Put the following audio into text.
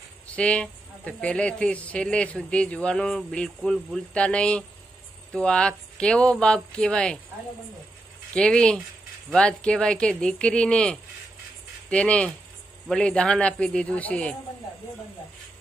છે. તો પહેલેથી છેલ્લે સુધી જોવાનું બિલકુલ ભૂલતા નહીં. તો આ કેવો બાપ કહેવાય, કેવી વાત કહેવાય કે દીકરીને તેને બલિદાન આપી દીધું છે.